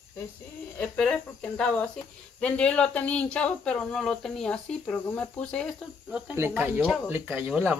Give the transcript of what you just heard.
Sí, sí, esperé porque andaba así. Desde hoy lo tenía hinchado, pero no lo tenía así. Pero que me puse esto, lo tengo más hinchado. Le cayó la